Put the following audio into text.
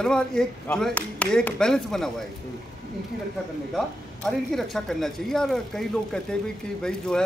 एक जो है, ये एक बैलेंस बना हुआ है इनकी रक्षा करने का, और इनकी रक्षा करना चाहिए। और कई लोग कहते हैं भी कि भाई जो है।